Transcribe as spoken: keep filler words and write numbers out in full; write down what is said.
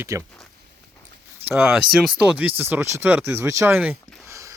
А, сімсот двісті сорок чотири звичайний.